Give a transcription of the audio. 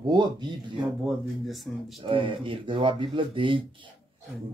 Boa Bíblia. Uma boa Bíblia, assim, de estudo. Ele ganhou a Bíblia Dake.